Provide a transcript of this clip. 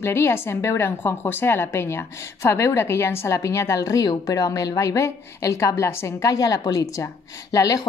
Ximpleries en veure en Juan José a la penya. Fa veure que llança la pinyata al riu, però amb el vaivé el cable s'encalla a la politja. L'Alejo.